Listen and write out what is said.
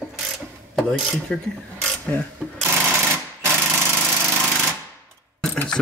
You like beef jerky? Yeah.